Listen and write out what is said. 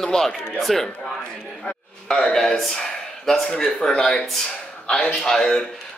The vlog soon. All right, guys, that's gonna be it for tonight. I am tired.